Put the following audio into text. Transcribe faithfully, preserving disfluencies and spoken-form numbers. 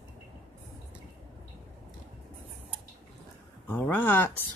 All right.